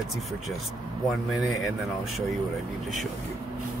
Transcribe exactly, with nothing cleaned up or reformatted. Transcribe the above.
Etsy for just one minute, and then I'll show you what I need to show you.